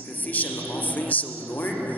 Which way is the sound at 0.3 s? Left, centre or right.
Left.